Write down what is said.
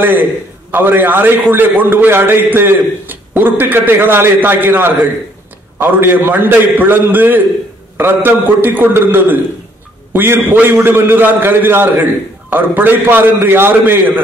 அவரை அறைக்குள்ளே கொண்டு போய் அடைத்து உருட்டுக்கட்டைகளாலே தாக்கினார்கள். அவருடைய மண்டை பிளந்து ரத்தம் கொட்டிக் கொண்டிருந்தது. உயிர் போய்விடும் என்றுதான் கருதினார்கள். அவர் பிழைப்பார் என்று யாருமே.